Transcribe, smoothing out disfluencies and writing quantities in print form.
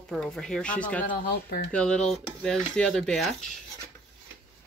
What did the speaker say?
Over here, she's got little helper. The little, there's the other batch.